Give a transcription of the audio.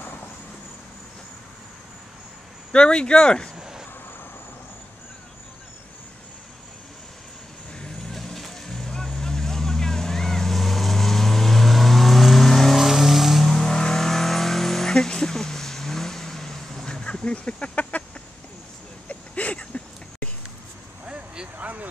Greg, where you going? I'm